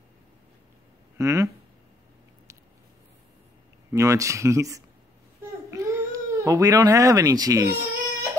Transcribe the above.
Hmm? You want cheese? Well, we don't have any cheese.